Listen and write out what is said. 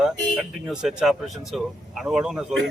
Continue search operations అణువణువున.